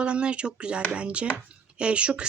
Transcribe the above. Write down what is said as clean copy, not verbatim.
Olanları çok güzel bence. Şu